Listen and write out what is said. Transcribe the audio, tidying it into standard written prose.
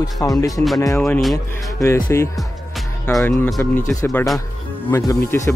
कुछ फाउंडेशन बनाया हुआ नहीं है, वैसे ही मतलब नीचे से बड़ा, मतलब नीचे से।